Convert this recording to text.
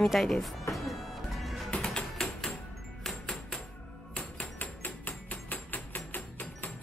みたいです。